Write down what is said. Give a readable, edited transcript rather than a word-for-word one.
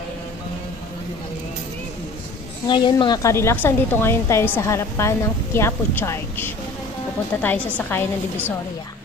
Ngayon mga karelax, andito ngayon tayo sa harapan ng Quiapo Church. Pupunta tayo sa sakayan ng Divisoria.